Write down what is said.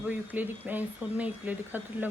Yükledik mi? En son ne yükledik hatırlamıyorum.